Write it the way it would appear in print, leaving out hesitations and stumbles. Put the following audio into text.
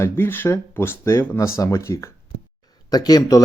Більше пустив на самотік. Таким-то.